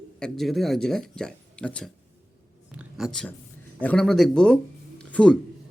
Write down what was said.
এক জায়গা থেকে আরেক জায়গায় যায়। আচ্ছা, এখন আমরা দেখব ফুল।